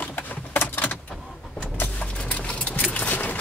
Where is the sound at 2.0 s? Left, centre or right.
Left.